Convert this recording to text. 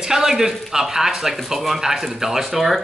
It's kind of like those packs, like the Pokémon packs at the dollar store.